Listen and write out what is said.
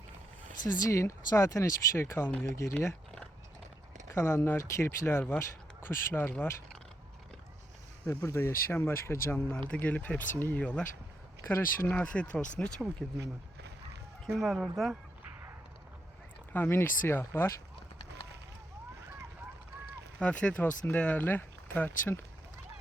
Siz yiyin. Zaten hiçbir şey kalmıyor geriye. Kalanlar kirpiler var, kuşlar var. Ve burada yaşayan başka canlılar da gelip hepsini yiyorlar. Karaşirin afiyet olsun. Ne çabuk yedin hemen. Kim var orada? Ha, minik siyah var. Afiyet olsun değerli tarçın.